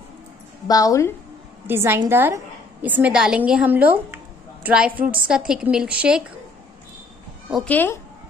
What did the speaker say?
Bowl डिज़ाइनदार, इसमें डालेंगे हम लोग ड्राई फ्रूट्स का thick milk shake. Okay.